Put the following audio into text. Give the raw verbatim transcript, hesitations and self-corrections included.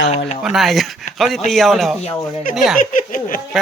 แล้ว ว่านายเขาจะตีเอาแล้ว เขาสิตีเอาเลย เนี่ย เออ